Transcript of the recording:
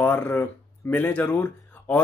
और मिलें ज़रूर। और।